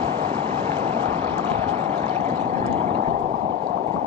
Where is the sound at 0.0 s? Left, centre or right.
Right.